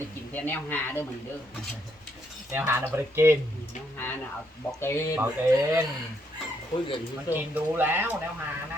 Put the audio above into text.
กินแค่แนวหาเด้อมันเด้อ แนวหาน่ะบ่ได้กิน แนวหาน่ะเอาบอกเกน บอกเอง คุยกัน มันกินดูแล้วแนวหานะ